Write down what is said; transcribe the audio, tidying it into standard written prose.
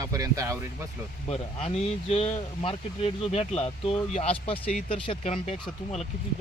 पर्यंत ॲव्हरेज बसलो. बरं, आणि जे मार्केट रेट जो भेटला तो या आसपासच्या इतर शेतकऱ्यांपेक्षा तुम्हाला किती?